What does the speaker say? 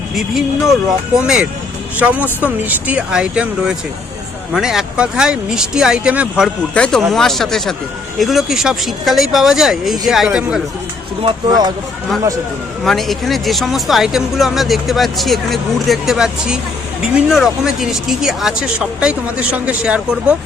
বিভিন্ন রকমের সমস্ত মিষ্টি আইটেম রয়েছে, মানে এক কথায় মিষ্টি আইটেমে ভরপুর, তাই তো? মোয়ার সাথে সাথে এগুলো কি সব শীতকালেই পাওয়া যায় এই যে আইটেমগুলো? শুধুমাত্র 3 মাসের জন্য। মানে এখানে যে সমস্ত আইটেমগুলো আমরা দেখতে পাচ্ছি, এখানে গুড় দেখতে পাচ্ছি, বিভিন্ন রকমের জিনিস কি কি আছে সবটাই তোমাদের সঙ্গে শেয়ার করব।